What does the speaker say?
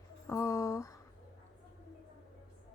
어.